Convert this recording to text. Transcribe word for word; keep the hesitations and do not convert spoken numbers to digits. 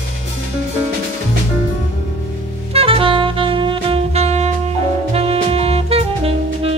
(no speech)